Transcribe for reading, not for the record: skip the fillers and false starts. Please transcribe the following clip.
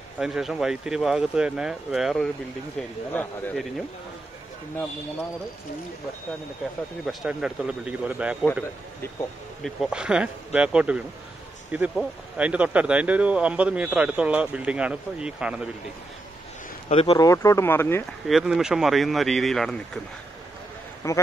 അതിനുശേഷം വൈത്തിരി ഭാഗത്ത് തന്നെ വേറൊരു ബിൽഡിംഗ് ചെരിഞ്ഞു അല്ലേ, ചെരിഞ്ഞു. പിന്നെ മൂന്നാമത് ഈ ബസ് സ്റ്റാൻഡിന്റെ KSRTC bus സ്റ്റാൻഡിന്റെ അടുത്തുള്ള ബിൽഡിംഗ് ഇതുപോലെ ബാക്കോട്ട് ഡിപ്പോ ബാക്കോട്ട് വീണു. ഇതിപ്പോൾ അതിന്റെ തൊട്ടടുത്ത്, അതിന്റെ ഒരു 50 മീറ്റർ അടുത്തുള്ള ബിൽഡിംഗാണ് ഇപ്പോൾ ഈ കാണുന്ന ബിൽഡിംഗ്. അതിപ്പോൾ റോഡിലോട്ട് മറിഞ്ഞ് ഏത് നിമിഷം മറിയുന്ന രീതിയിലാണ് നിൽക്കുന്നത്. നമുക്ക്.